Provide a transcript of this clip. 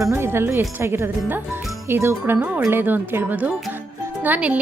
ಇದರಲ್ಲೂ ಹೆಚ್ಚಾಗಿರೋದ್ರಿಂದ ಇದು ಕೂಡ ಒಳ್ಳೆಯದು ಅಂತ ಹೇಳ್ಬೋದು. ನಾನಿಲ್ಲಿ.